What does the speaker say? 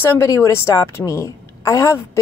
Somebody would have stopped me. I have